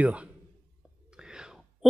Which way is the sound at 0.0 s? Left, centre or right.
Centre.